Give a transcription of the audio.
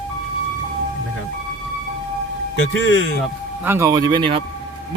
นะครับ ก็คือ ครับทางเขาก็จะเป็นนี่ครับ